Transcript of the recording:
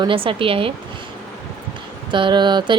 बनवण्यासाठी आहे. तर तरी.